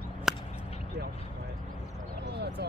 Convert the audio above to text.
Yeah.